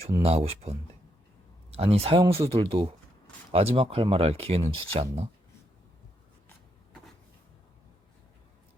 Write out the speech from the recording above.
존나 하고 싶었는데. 아니, 사형수들도 마지막 할 말 할 기회는 주지 않나?